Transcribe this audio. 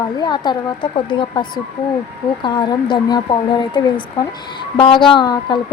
ఆ తర్వాత కొద్దిగా పసుపు, ఉప్పు, కారం, ధనియా పౌడర్ అయితే వేసుకొని బాగా.